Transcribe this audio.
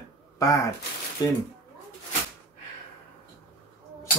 Bad. Bin. It's